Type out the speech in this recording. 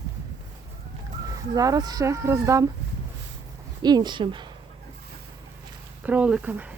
Зараз ще роздам іншим кроликам.